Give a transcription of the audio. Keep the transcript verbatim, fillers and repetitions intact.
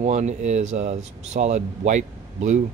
One is a solid white, blue.